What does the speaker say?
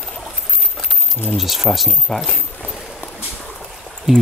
And then just fasten it back.